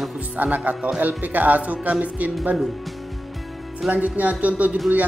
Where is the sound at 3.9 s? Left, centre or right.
Right.